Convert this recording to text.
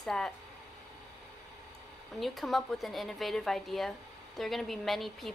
That when you come up with an innovative idea, there are going to be many people.